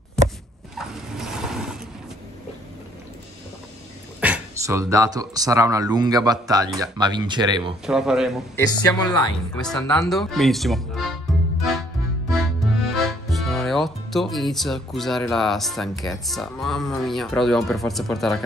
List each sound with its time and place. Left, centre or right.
0.2 s a sound: centre
0.7 s vehicle: centre
4.2 s speech: centre
7.8 s speech: centre
8.5 s speech: centre
9.7 s speech: centre
12.9 s speech: centre